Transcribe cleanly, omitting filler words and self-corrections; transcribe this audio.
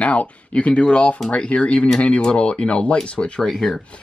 Out. You can do it all from right here, even your handy little, light switch right here.